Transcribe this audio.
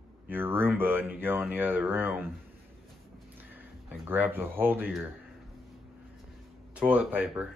Your Roomba and you go in the other room and grabs a hold of your toilet paper.